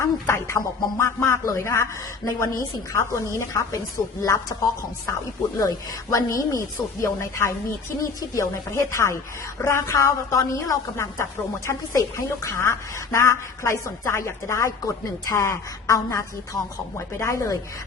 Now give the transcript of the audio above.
ตั้งใจทำออกมามาก ๆ เลยนะคะ ในวันนี้สินค้าตัวนี้นะคะ เป็นสูตรลับเฉพาะของสาวญี่ปุ่นเลย วันนี้มีสูตรเดียวในไทยมีที่นี่ที่เดียวในประเทศไทย ราคาตอนนี้เรากำลังจัดโปรโมชั่นพิเศษให้ลูกค้านะคะใครสนใจอยากจะได้กด1แชร์ เอานาทีทองของหมวยไปได้เลย